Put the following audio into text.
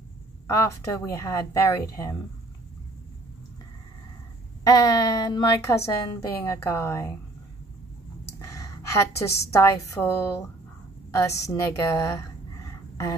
After we had buried him. And my cousin, being a guy, had to stifle a snigger.